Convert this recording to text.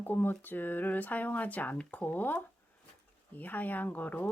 고무줄을 사용하지 않고 이 하얀 거로